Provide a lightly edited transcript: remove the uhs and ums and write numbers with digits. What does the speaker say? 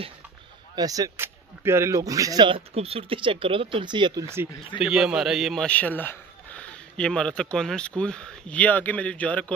ऐसे प्यारे लोगों के साथ खूबसूरती चेक करो तो तुलसी है तुलसी। तो ये हमारा, ये माशाल्लाह ये हमारा था कॉन्वेंट स्कूल। ये आगे मेरे जा रहा।